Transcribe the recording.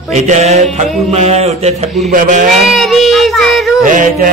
এটা ঠাকুরমা, ওটা ঠাকুর বাবা। হ্যাঁ, এটা।